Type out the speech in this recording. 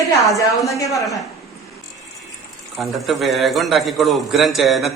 രാജാവ് എന്നൊക്കെ പറയണേ. കണ്ടിട്ട് വേഗം ഉണ്ടാക്കിക്കോളൂ. ഉഗ്രൻ ചേന.